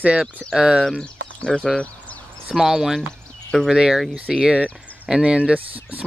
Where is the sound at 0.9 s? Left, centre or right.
Centre.